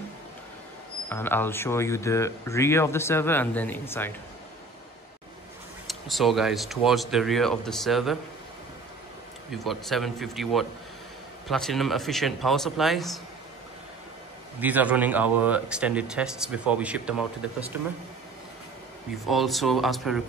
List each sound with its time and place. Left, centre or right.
1.0 s speech: centre
5.9 s speech: centre
9.5 s speech: centre
14.6 s speech: centre
19.2 s speech: centre